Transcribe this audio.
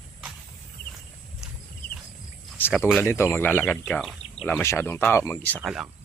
Tapos katulad nito, maglalakad ka. Wala masyadong tao, mag-isa ka lang.